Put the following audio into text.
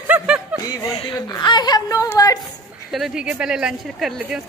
I have no words. चलो ठीक है, पहले लंच कर लेते हैं।